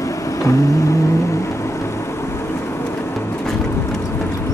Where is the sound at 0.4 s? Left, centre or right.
Left.